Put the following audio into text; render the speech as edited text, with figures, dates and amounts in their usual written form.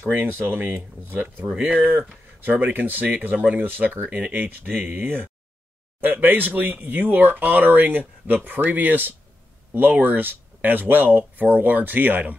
Screen, so let me zip through here so everybody can see it because I'm running this sucker in HD. Basically, you are honoring the previous lowers as well for a warranty item.